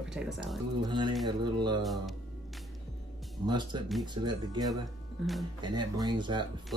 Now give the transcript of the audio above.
Potato salad. A little honey, a little mustard, mix it up together, and that brings out the